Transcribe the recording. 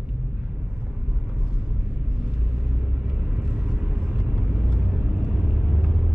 (no speech)